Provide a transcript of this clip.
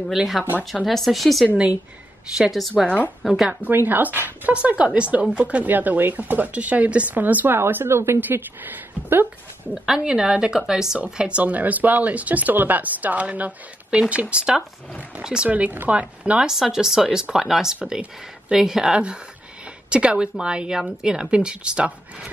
Really have much on her, so she's in the shed as well, greenhouse. Plus I got this little book the other week. I forgot to show you this one as well. It's a little vintage book, and you know, they've got those sort of heads on there as well. It's just all about styling of vintage stuff, which is really quite nice. I just thought it was quite nice for the to go with my you know, vintage stuff.